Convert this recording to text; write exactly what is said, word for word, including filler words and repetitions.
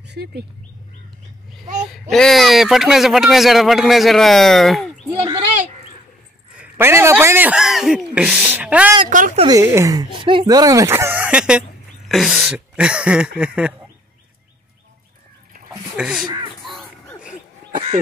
ఏ పట్టుకునేసా పట్టుకునేసాడు పట్టుకునేసాడు. పైన పైన కొరుకుతుంది, దూరంగా పెట్టుకో.